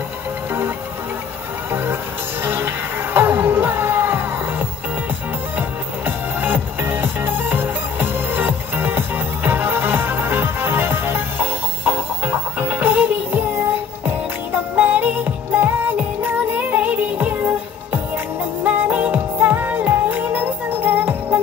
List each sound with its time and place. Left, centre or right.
1.7 s music: right
18.6 s music: right